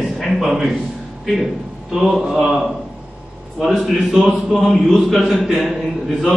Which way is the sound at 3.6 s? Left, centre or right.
Centre.